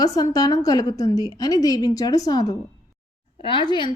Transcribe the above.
సంతానం కలుగుతుంది అని దీవించాడు సాధువు. రాజు.